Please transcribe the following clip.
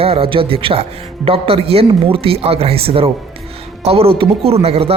ರಾಜ್ಯಾಧ್ಯಕ್ಷ doctor N ಮೂರ್ತಿ ಆಗ್ರಹಿಸಿದರು. ಅವರು ತುಮಕೂರು ನಗರದ